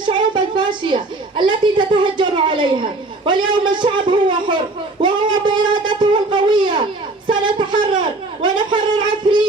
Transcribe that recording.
الشعوب الفاشية التي تتهجر عليها. واليوم الشعب هو حر، وهو بإرادته القوية سنتحرر ونحرر عفرين.